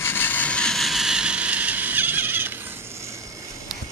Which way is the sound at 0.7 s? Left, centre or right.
Centre.